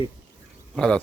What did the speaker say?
Pada.